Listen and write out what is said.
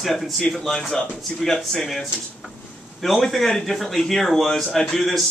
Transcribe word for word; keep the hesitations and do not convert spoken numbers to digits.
Step and see if it lines up. Let's see if we got the same answers. The only thing I did differently here was I do this.